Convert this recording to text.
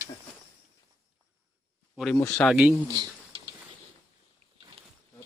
Uri mo saging.